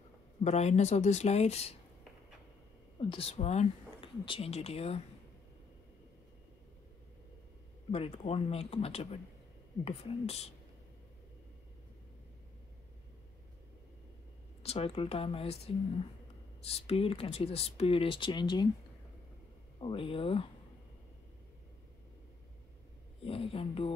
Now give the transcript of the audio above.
Brightness of these lights, this one, you can change it here, but it won't make much of a difference. Cycle time, I think speed, you can see the speed is changing over here. Yeah, you can do